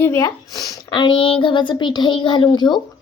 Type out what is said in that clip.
घेऊया आणि गव्हाचं पीठही घालून घेऊ.